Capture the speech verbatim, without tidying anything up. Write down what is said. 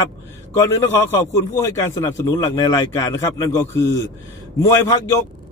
ก่อนอื่นต้องขอขอบคุณผู้ให้การสนับสนุนหลักในรายการนะครับ นั่นก็คือ มวยพักยก